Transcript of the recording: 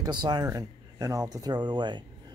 Like a siren, and I'll have to throw it away.